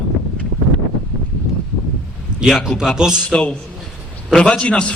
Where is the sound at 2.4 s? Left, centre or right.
Centre.